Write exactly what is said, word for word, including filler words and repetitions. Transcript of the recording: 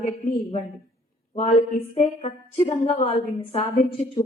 ని ఇవ్వండి. వాళ్ళకి ఇస్తే ఖచ్చితంగా వాళ్ళు దీన్ని సాధించి చూ.